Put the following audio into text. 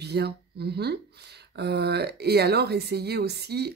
bien. Et alors, essayez aussi.